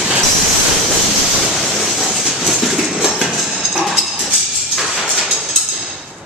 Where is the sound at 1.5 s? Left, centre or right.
Centre.